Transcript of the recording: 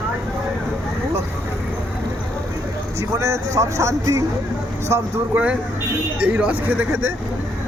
জীবনের সব শান্তি সব দূর করে এই রস খেতে খেতে।